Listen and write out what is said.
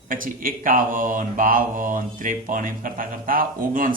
પછી 51, 52, 53 એમ કરતા કરતા.